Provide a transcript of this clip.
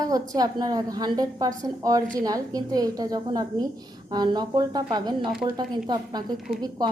হচ্ছে আপনার 100% অরিজিনাল, কিন্তু এইটা যখন আপনি নকলটা পাবেন, নকলটা কিন্তু আপনাকে খুবই কম।